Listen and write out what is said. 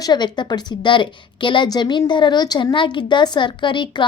ವ್ಯಕ್ತಪಡಿಸಿದ್ದಾರೆ. ಕೆಲ ಜಮೀನ್ದಾರರು ಚೆನ್ನಾಗಿದ್ದ ಸರ್ಕಾರಿ.